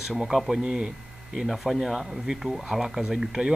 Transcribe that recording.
Mockup yenyewe inafanya vitu haraka zaidi. Utaiona.